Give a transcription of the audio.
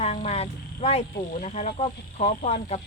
ทางมาไหว้ปู่นะคะ แล้วก็ขอพรกับ